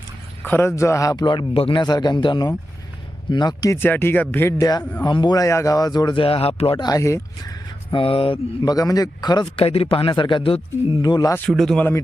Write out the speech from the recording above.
खरंच हा प्लॉट बघण्यासारखा आहे मित्रांनो, नक्कीच या, ठीक आहे, भेट द्या. अंबोळा या गावाजवळ हा प्लॉट आहे. बघा, म्हणजे खरंच काहीतरी पाहण्यासारखा आहे. जो जो लास्ट व्हिडिओ तुम्हाला मी.